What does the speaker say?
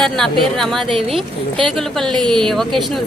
నా పేరు రమాదేవి, టేకులపల్లి వొకేషనల్.